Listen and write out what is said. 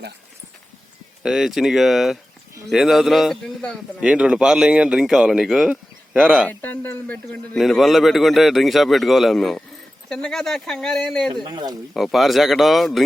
ఏ చిన్నిగా, ఏం తాగుతున్నావు? ఏంటి రెండు పార్లు ఏం కానీ డ్రింక్ కావాలా నీకు? ఏరా, నేను పనిలో పెట్టుకుంటే డ్రింక్ షాప్ పెట్టుకోవాలేము మేము. చిన్నగా కంగారేం లేదు. ఒక పార చెక్కడం డ్రింక్.